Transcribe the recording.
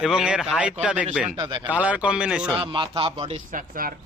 এবং এর হাইটটা দেখবেন, কালার কম্বিনেশন, মাথা, বডি স্ট্রাকচার।